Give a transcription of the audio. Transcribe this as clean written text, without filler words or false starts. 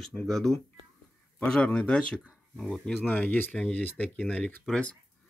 Году. Пожарный датчик. Вот, не знаю, есть ли они здесь такие на Алиэкспресс.